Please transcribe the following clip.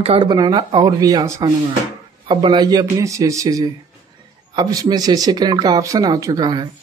Card बनाना और भी आसान हुआ है। अब बनाइए अपने CSC से। अब इसमें CSC connect का ऑप्शन आ चुका है।